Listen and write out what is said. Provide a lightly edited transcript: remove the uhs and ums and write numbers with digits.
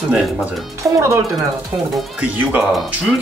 네, 맞아요. 통으로 넣을 때는 통으로 넣고. 그 이유가 줄기.